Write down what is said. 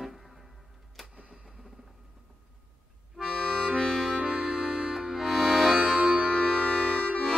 (no speech)